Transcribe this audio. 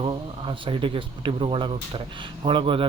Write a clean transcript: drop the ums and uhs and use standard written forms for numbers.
ಆ ಸೈಡಿಗೆ ಎಸ್ಬಿಟ್ಟು ಇಬ್ಬರು ಒಳಗೆ ಹೋಗ್ತಾರೆ. ಒಳಗೆ ಹೋದಾಗ.